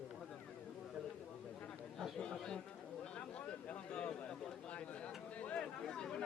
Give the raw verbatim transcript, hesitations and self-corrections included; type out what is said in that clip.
আসো আসো।